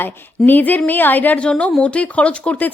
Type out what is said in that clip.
নিজের মেয়ে আয়রার জন্য মোটেই খরচ করতে।